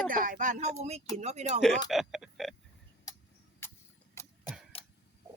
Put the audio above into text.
ดายบ้านเฮาบ่มีกินเนาะพี่น้องเนาะ